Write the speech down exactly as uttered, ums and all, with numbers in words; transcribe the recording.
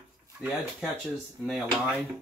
The edge catches and they align.